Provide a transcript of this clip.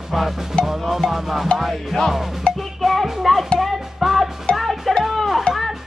発そのまま廃炉。危険な原発再稼働。